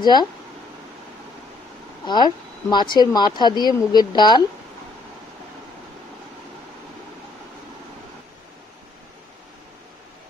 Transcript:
আর মাছের মাথা দিয়ে মুগের ডাল।